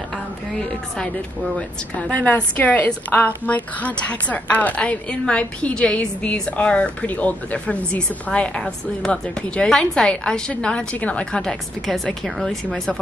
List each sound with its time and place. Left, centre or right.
0.6 s a woman's voice: centre
11.8 s speech: centre